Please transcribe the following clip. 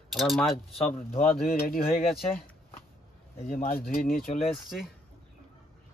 আমার মাছ সব ধোয়া ধুয়ে রেডি হয়ে গেছে। এই যে মাছ ধুয়ে নিয়ে চলে এসেছি।